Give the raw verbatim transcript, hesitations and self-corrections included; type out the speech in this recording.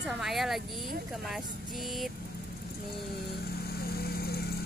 Sama ayah lagi ke masjid nih.